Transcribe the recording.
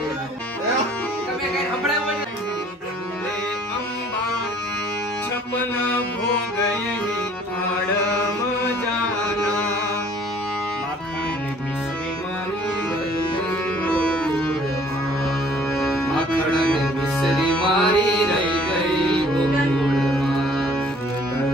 તમે કઈ સંભળાયું હોય? અંબા છપન ભોગ યહી થાળ મજાના, માખણ મિશ્રી મારી રહી ગઈ ગોકુળમાં, માખણ મિશ્રી મારી રહી ગઈ ગોકુળમાં.